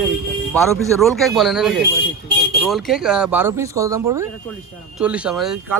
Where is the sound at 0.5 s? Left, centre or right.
Centre.